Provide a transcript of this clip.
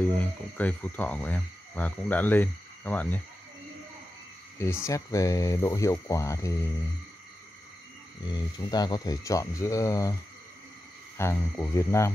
Cũng cây Phú Thọ của em và cũng đã lên các bạn nhé. Thì xét về độ hiệu quả thì chúng ta có thể chọn giữa hàng của Việt Nam.